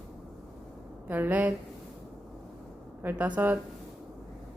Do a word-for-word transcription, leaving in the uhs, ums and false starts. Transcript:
열넷, 열다섯.